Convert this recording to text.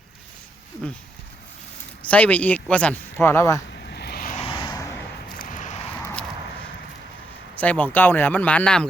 ใส่ไปอีกว่าซั่น พ่อแล้วว่า ใส่หม่องเก่านี่ล่ะ มันหมานน้ำ